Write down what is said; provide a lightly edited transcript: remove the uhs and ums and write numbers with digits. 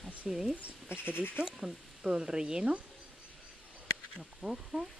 Así veis, pastelito con todo el relleno. Lo cojo.